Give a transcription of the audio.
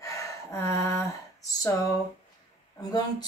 So I'm going